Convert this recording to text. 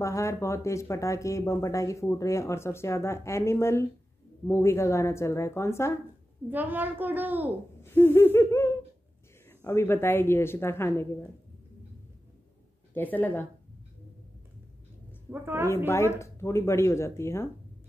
बाहर बहुत तेज पटाखे, बम पटाखे फूट रहे हैं और सबसे ज़्यादा एनिमल मूवी का गाना चल रहा है। कौन सा? जमल कुडू। अभी बताएगी हर्षिता खाने के बाद कैसा लगा। ये बाइट थोड़ी बड़ी हो जाती है। हाँ।